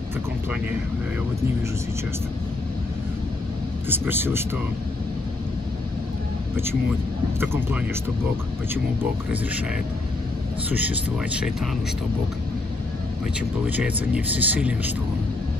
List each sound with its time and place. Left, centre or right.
3.9 s speech: centre
7.3 s speech: centre
11.3 s speech: centre
13.7 s speech: centre